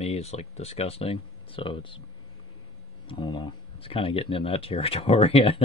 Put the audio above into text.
Me is like disgusting. So it's, I don't know, it's kind of getting in that territory, I